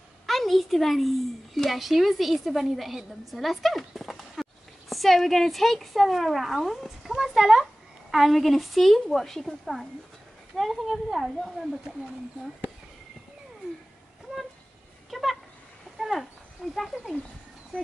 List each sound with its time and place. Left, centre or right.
0.3 s a woman's voice: centre
11.9 s speech: centre
15.0 s a sound: centre
16.7 s speech: centre